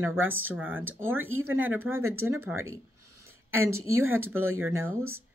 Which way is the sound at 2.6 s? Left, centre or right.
Right.